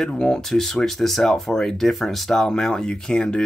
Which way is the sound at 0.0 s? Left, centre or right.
Centre.